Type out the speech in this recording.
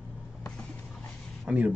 I need a